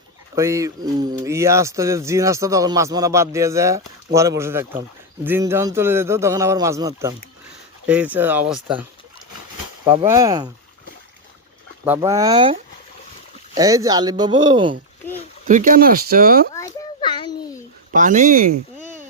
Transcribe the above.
ওই ইয়ে আসতো যে জিন আসতো, তখন মাছ মারা বাদ দিয়ে যায় ঘরে বসে থাকতাম। জিন যখন চলে যেত তখন আবার মাছ মারতাম। এই হচ্ছে অবস্থা। বাবা বাবা, এই যে আলিফ বাবু, তুই কেন আসছো? পানি। পানি?